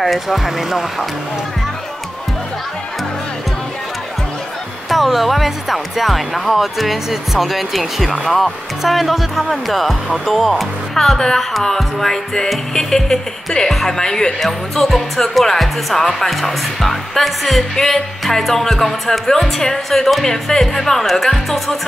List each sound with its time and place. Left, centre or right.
0.0 s speech: centre
4.8 s speech: centre
8.1 s speech: centre
8.8 s speech: centre
14.4 s speech: centre